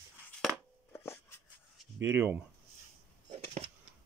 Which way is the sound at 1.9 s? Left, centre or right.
Right.